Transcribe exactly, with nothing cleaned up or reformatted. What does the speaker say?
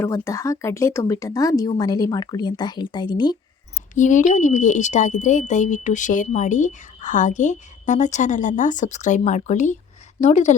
ಬರುವಂತಹ ಕಡಲೆ ತಂಬಿಟ್ಟನ್ನು ನೀವು ಮನೇಲಿ ಮಾಡ್ಕೊಳ್ಳಿ ಅಂತ ಹೇಳ್ತಾ ಇದ್ದೀನಿ. ಈ ವಿಡಿಯೋ ನಿಮಗೆ ಇಷ್ಟ ಆಗಿದ್ರೆ ದಯವಿಟ್ಟು ಶೇರ್ ಮಾಡಿ, ಹಾಗೆ ನನ್ನ ಚಾನಲನ್ನು ಸಬ್ಸ್ಕ್ರೈಬ್ ಮಾಡ್ಕೊಳ್ಳಿ. ನೋಡಿದ್ರಲ್ಲ.